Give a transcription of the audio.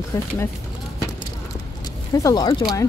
Christmas. Here's a large one.